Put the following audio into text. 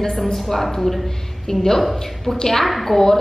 Nessa musculatura, entendeu? Porque agora